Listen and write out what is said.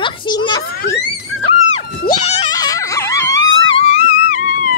Roxy. Nie!